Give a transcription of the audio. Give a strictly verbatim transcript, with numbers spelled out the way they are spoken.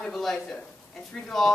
Later, and three.